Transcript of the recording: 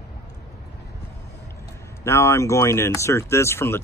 Now I'm going to insert this from the